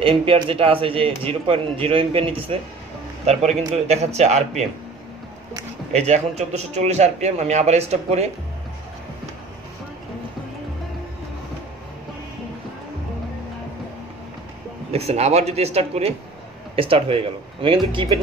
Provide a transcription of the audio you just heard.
Ampere যেটা আছে যে 0.0 এম্পিয়ার নিতেছে, তারপরে কিন্তু দেখাচ্ছে আরপিএম। এই যে এখন 1440 আরপিএম। আমি আবার স্টপ করি, দেখছেন, আবার যদি স্টার্ট করি স্টার্ট হয়ে গেল। আমি কিন্তু কিপ্যাড।